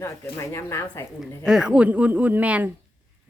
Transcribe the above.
น้อยเกิดใหม่ยามหนาวใส่อุ่นเลย เออ อุ่น อุ่น อุ่น แม่น